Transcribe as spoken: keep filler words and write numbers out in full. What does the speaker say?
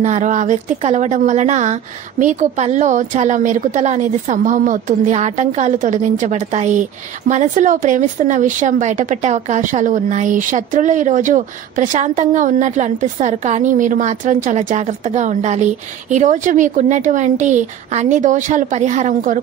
ఆ వ్యక్తి కలవడం వలన మీకు పనిలో చాలా మెరుగుదల అనేది సంభవం అవుతుంది. ఆటంకాలు తొలగించబడతాయి. మనసులో ప్రేమిస్తున్న విషయం బయటపెట్టే అవకాశాలు ఉన్నాయి. శత్రులు ఈరోజు ప్రశాంతంగా ఉన్నట్లు అనిపిస్తారు, కానీ మీరు మాత్రం చాలా జాగ్రత్తగా ఉండాలి. ఈరోజు మీకున్నటువంటి అన్ని దోషాల పరిహారం కొరకు.